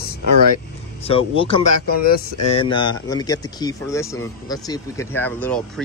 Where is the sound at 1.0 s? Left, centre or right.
Centre.